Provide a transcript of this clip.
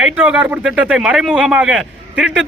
Hydro carbon திட்டத்தை மறைமுகமாக திருட்டு.